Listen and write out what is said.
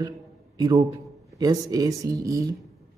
Erode, SACE.